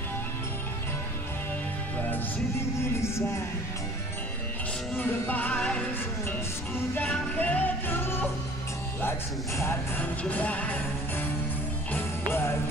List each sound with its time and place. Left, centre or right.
2.8 s music: left
4.9 s music: left
5.5 s music: centre
7.0 s music: left
10.2 s music: centre